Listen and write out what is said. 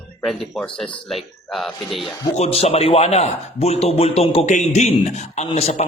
Friendly forces like PDEA. Bukod sa marijuana, bulto-bultong cocaine din ang nasa.